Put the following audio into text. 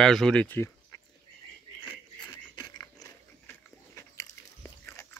É a Juriti.